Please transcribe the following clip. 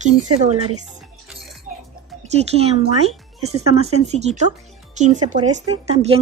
$15. DKNY, este está más sencillito, 15 por este. También.